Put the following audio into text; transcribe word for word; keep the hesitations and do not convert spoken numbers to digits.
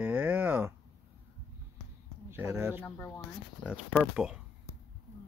Yeah. Yeah, that's number one. That's purple.